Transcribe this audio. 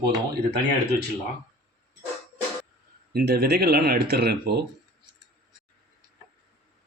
போதும். இது தனியாக எடுத்து வச்சிடலாம். இந்த விதைகள்லாம் நான் எடுத்துடுறேன் இப்போது.